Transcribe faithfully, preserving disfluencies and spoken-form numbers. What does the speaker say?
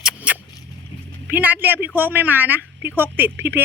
พี่นัทเรียกพี่โคกไม่มานะ พี่โคกติดพี่เพ